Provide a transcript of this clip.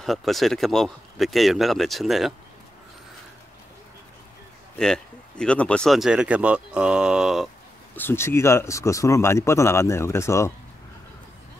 벌써 이렇게 뭐 몇 개 열매가 맺혔네요. 예, 이거는 벌써 이제 이렇게 뭐, 순치기가 그 순을 많이 뻗어 나갔네요. 그래서.